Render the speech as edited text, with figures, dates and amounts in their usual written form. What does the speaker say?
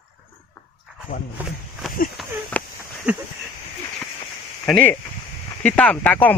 อันนี้ พี่ตั้มตากล้อง